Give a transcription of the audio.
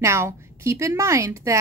Now, keep in mind that